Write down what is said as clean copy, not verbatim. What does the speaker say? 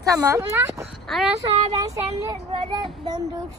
Tamam. Sonra ara sıra ben seni böyle döndüreceğim.